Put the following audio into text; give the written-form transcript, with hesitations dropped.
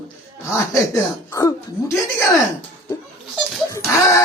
উঠেনি কেন?